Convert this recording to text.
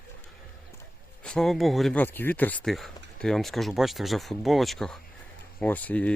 Слава Богу, ребятки, вітер стих. То я вам скажу, бачите, вже в футболочках. Ось і.